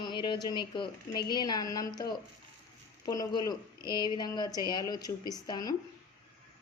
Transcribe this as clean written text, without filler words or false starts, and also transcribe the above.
ఈరోజు మీకు మిగిలిన అన్నంతో పునుగులు ఏ విధంగా చేయాలో చూపిస్తాను.